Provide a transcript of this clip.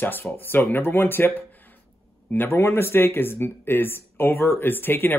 Successful. So number one tip, number one mistake is taking